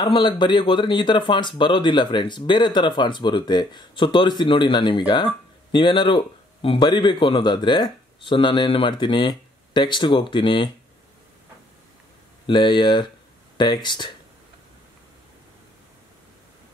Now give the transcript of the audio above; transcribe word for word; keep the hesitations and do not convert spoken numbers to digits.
Normal ಆಗಿ ಬರೆಯೋಕೆ ಹೋದ್ರೆ ಈ ಥರ ಫಾಂಟ್ಸ್ ಬರೋದಿಲ್ಲ ಫ್ರೆಂಡ್ಸ್, ಬೇರೆ ಥರ ಫಾಂಟ್ಸ್ ಬರುತ್ತೆ. ಸೊ ತೋರಿಸ್ತೀನಿ ನೋಡಿ ನಾನು ನಿಮೀಗ. ನೀವೇನಾದ್ರು ಬರಿಬೇಕು ಅನ್ನೋದಾದರೆ ಸೊ ನಾನೇನು ಮಾಡ್ತೀನಿ, ಟೆಕ್ಸ್ಟ್ಗೆ ಹೋಗ್ತೀನಿ, ಲೇಯರ್, ಟೆಕ್ಸ್ಟ್.